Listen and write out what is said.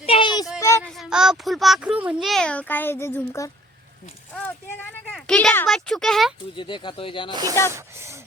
ते इस पे फुलपाखरू म्हणजे काय ते झुमकर कीटक बच चुके हैं. तुझे देखा तो जाना. कीटक.